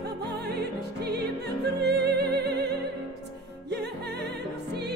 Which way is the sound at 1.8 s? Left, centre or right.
Right.